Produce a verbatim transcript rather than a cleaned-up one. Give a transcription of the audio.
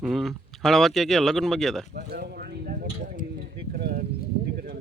હમ હાડા વાક્ય ક્યાં લગ્નમાં ગયા હતા? દીકરા દીકરા.